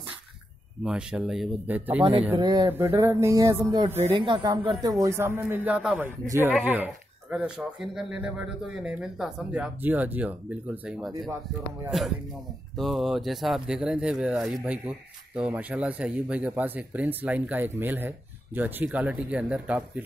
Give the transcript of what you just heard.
माशाल्लाह ये बहुत बेहतरीन है। ब्रीडर नहीं है समझो, ट्रेडिंग का काम करते वो हिसाब में मिल जाता भाई। जी हाँ जी हाँ। अगर शौकीन का लेने बैठे तो ये नहीं मिलता, समझे आप। जी हाँ जी हाँ, बिल्कुल सही बात है। बात कर रहा हूँ। तो जैसा आप देख रहे थे अयूब भाई को, तो माशाल्लाह से अयूब भाई के पास एक प्रिंस लाइन का एक मेल है जो अच्छी क्वालिटी के अंदर टॉप की।